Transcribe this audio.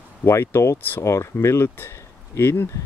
White oats are milled in.